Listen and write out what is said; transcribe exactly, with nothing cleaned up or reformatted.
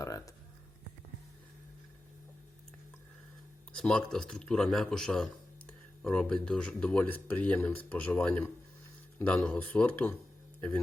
Смак та структура м'якуша робить доволі приємним споживанням даного сорту. Він